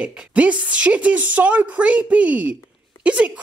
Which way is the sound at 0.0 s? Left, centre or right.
Centre.